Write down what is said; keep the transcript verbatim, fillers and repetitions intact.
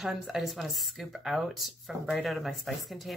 Sometimes I just wanna scoop out from right out of my spice container.